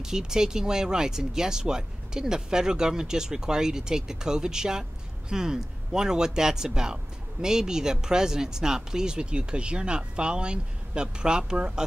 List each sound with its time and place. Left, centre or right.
0.0 s speech: centre